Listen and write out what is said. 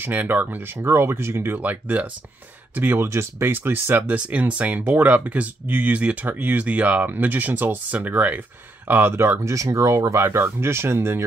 And Dark Magician Girl, because you can do it like this to be able to just basically set this insane board up, because you use the Magician Souls to send to grave. The Dark Magician Girl, revive Dark Magician, then you're